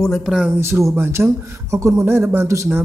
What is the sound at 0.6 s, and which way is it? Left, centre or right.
Speech, right.